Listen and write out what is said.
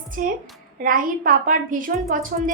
রাহির পাপার ভীষণ পছন্দের।